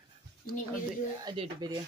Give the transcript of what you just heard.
You need me to do it? I did the video.